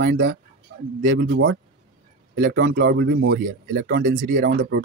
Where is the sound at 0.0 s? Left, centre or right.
Right.